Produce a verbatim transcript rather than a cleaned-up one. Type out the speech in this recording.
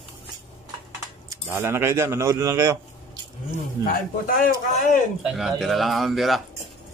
Bahala na kayo dyan, manood na lang kayo. Mm. Kain po tayo, kain. Ayan, tira lang akong tira.